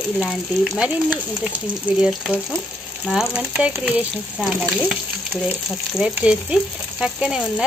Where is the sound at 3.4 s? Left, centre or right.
Centre.